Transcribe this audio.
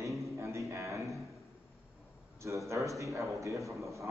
And the end. To the thirsty I will give from the fountain.